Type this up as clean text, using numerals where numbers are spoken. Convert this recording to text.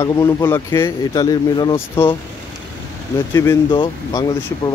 আগমন উপলক্ষে ইটালির মিলানস্থ নেতৃবৃন্দ বাংলাদেশি।